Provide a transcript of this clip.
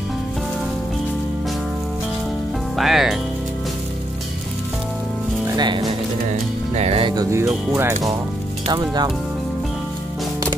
Bãi này. Bãi nẻ này, nẻ này kiểu gì đâu, khu này có 100%.